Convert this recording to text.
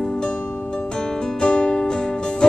(no speech)